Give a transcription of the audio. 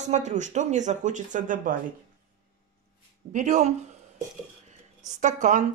Смотрю, что мне захочется добавить. Берем стакан.